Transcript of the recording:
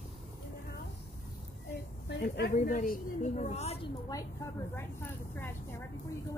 In the house. But And everybody, in the garage in the white cupboard right in front of the trash can, right before you go.